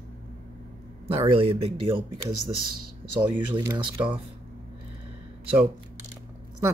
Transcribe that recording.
Not really a big deal because this is all usually masked off. So it's not